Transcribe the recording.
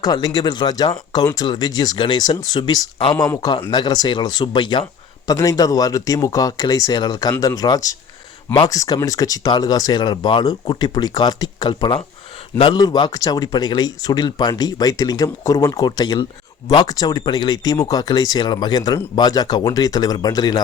Lingavel Raja, councillor VGS Ganesan, Subish, AMMK நகர செயலாளர் Subbaiah, 15வது ward திமுக கிளை செயலாளர் கந்தன் ராஜ், மார்க்சிஸ்ட் கம்யூனிஸ்ட் கட்சி தாலுகா செயலாளர் பாலு, குட்டிப்புலி கார்த்திக், கல்பனா, நல்லூர் வாக்குச்சாவடி பணிகளை சுடில் பாண்டி, வைத்திலிங்கம், குருவன்கோட்டையில் வாக்குச்சாவடி பணிகளை திமுக கிளை செயலாளர் மகேந்திரன், பாஜக ஒன்றிய தலைவர் பண்டரிநாதன்.